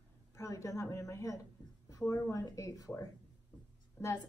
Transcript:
Probably done that one in my head. 4184. That's